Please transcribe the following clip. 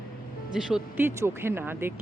যে সত্যি চোখে না দেখলে।